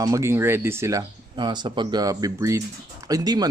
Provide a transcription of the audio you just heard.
Maging ready sila sa pag-breed. Hindi man.